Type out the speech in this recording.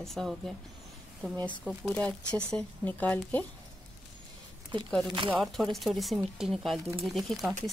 ऐसा हो गया। तो मैं इसको पूरा अच्छे से निकाल के फिर करूँगी और थोड़ी थोड़ी सी मिट्टी निकाल दूँगी। देखिए काफ़ी।